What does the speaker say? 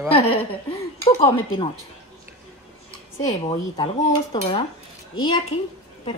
Tú come, Pinocho. Cebollita al gusto, ¿verdad? Y aquí, pero.